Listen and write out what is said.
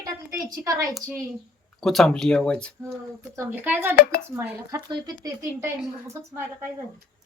पिठातली द्यायची करायची. कुचांबली आवाज. हो, कुचमली. काय झालं कुचमायला? खातोय पितोय तीन टाइम, कुचमायला काय झालं?